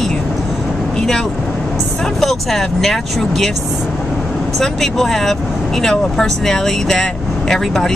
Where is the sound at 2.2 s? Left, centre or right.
Centre.